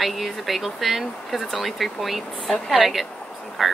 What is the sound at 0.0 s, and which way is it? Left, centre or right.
A woman's voice, centre.